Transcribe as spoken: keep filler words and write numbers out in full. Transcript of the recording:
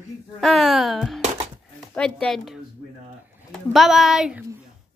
Ah, Red Dead. Bye bye.